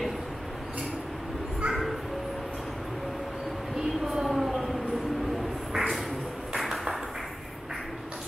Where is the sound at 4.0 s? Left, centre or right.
Centre.